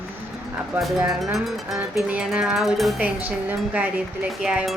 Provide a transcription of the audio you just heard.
അപ്പോൾ അത് കാരണം പിന്നെ ഞാൻ ആ ഒരു ടെൻഷനിലും കാര്യത്തിലൊക്കെ ആയതുകൊണ്ട്.